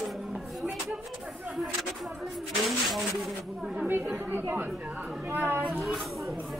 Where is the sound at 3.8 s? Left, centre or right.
Right.